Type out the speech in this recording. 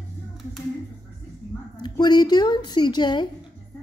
What are you doing, CJ?